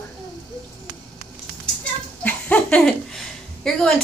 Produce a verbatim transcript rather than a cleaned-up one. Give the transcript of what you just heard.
You're going.